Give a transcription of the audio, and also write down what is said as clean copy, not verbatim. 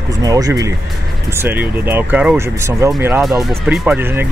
Sme oživili tú sériu dodávkarov, že by som veľmi rád, alebo v prípade, že niekto